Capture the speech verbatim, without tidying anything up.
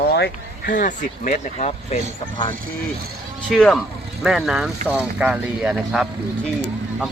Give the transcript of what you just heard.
ร้อยห้าสิบ เมตรนะครับ เป็นสะพานที่เชื่อมแม่น้ำซองกาเลียนะครับ อยู่ที่อำ